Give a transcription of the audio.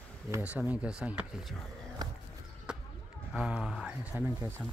예, 사명대상입니다. 그죠? 아, 예, 사명대상.